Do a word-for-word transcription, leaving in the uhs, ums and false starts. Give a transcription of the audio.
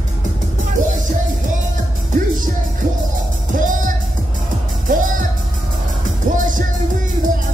I say hard, you say core. Hard, hard. I say we want.